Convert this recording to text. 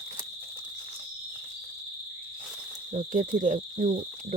เราเก็บทีแรกอยู่